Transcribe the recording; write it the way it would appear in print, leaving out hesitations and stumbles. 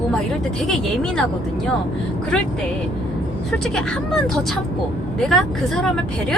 막 이럴 때 되게 예민하거든요. 그럴 때 솔직히 한 번 더 참고 내가 그 사람을 배려.